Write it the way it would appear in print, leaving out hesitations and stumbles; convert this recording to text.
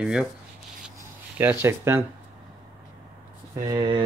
Yok. Gerçekten.